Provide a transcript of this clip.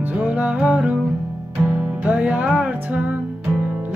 झोलाहरू तयार छन्।